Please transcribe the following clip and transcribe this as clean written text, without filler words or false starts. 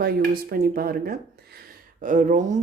Use பண்ணி பாருங்கள். ரொம்ப.